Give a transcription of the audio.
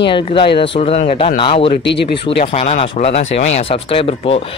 எதுக்குதான் இதை சொல்கிறேன்னு கேட்டால், நான் ஒரு டிஜிபி சூர்யா ஃபேனாக நான் சொல்ல தான் செய்வேன். என் சப்ஸ்கிரைபர்.